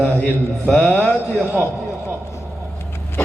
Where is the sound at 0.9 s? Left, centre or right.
Right.